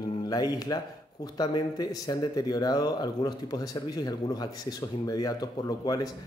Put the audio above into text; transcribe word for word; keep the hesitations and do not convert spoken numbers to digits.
La isla justamente se han deteriorado algunos tipos de servicios y algunos accesos inmediatos, por lo cual.